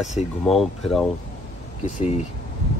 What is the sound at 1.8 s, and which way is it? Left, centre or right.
Speech, left.